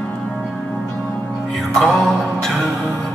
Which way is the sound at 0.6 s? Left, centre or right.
Centre.